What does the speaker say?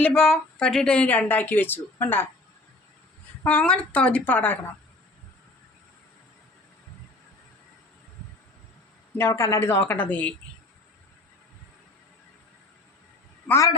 ഇപ്പോൾ തട്ടിയിട്ട് അതിന് രണ്ടാക്കി വെച്ചു കണ്ടാ. അങ്ങനെ തരിപ്പാടാക്കണം. പിന്നെ അവൾ കണ്ണാടി നോക്കണ്ടതേ. മാറ.